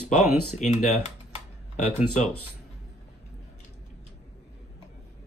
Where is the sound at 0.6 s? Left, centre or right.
Left.